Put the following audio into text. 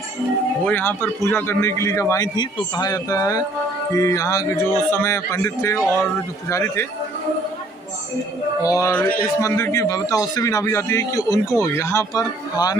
वो यहाँ पर पूजा करने के लिए जब आई थी तो कहा जाता है कि यहाँ के जो समय पंडित थे और जो पुजारी थे, और इस मंदिर की भव्यता उससे भी नापी जाती है कि उनको यहाँ पर आने।